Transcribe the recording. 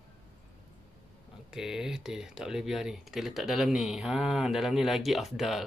Okey, tak boleh biar ni. Kita letak dalam ni. Ha, dalam ni lagi afdal.